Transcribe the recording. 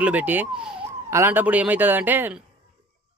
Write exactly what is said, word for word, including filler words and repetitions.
పెట్టి. అలాంటప్పుడు ఏమవుతుంది అంటే.